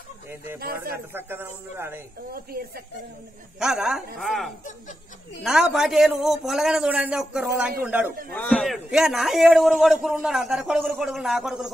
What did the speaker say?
కాదా? నా పటేలు పొలగన చూడండి ఒక్క రోజు ఉండడు. ఇక నా ఏడుగురు కొడుకులు ఉన్నారు, అందరు కొడుకులు నా కొడుకులు.